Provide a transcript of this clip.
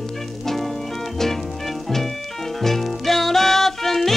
Don't offer me.